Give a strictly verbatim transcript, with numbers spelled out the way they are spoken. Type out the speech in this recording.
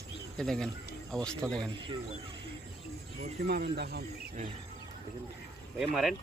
এই দেখেন অবস্থা দেখেন। মারেন।